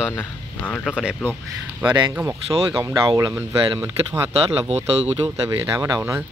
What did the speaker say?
Lên nè, đó, rất là đẹp luôn. Và đang có một số cái gọng đầu là mình về là mình kích hoa Tết là vô tư của chú, tại vì đã bắt đầu nó.